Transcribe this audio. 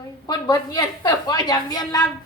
คนเบิดเงียน ว่าอยากเรียนลำ